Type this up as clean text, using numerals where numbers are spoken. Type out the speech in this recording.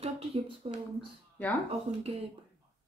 Ich glaube, die gibt's bei uns. Ja? Auch in Gelb.